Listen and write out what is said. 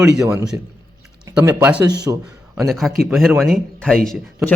દોડી જવાનું છે. તમે પાસ જ છો અને ખાખી પહેરવાની થાય છે. તો.